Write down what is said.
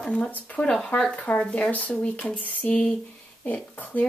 And let's put a heart card there so we can see it clearly.